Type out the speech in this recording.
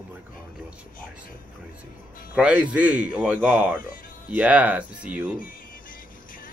Oh my God, lots of ice, like crazy. Crazy! Oh my God. Yes, we see you.